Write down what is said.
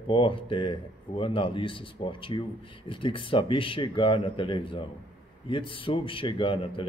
Repórter, o analista esportivo, ele tem que saber chegar na televisão. E ele soube chegar na televisão.